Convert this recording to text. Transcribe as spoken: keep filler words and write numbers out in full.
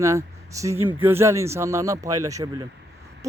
Sizin kimi gözəl insanlarla paylaşa bilim.